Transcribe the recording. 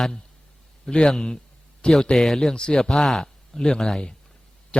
เรื่องเที่ยวเตะเรื่องเสื้อผ้าเรื่องอะไร